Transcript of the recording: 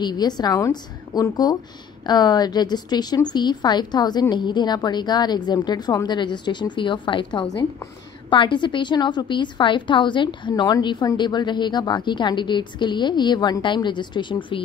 Previous rounds, उनको registration फ़ी 5,000 नहीं देना पड़ेगा, are exempted from the registration fee of 5,000। Participation of ₹5,000 non refundable रहेगा बाकी कैंडिडेट्स के लिए, ये one time registration फ़ी।